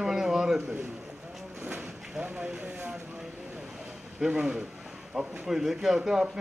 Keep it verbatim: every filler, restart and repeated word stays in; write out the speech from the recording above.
महीने वहाँ रहते? छह महीने, आठ महीने। छह महीने रहते। आपको कोई लेके आते हैं आपने?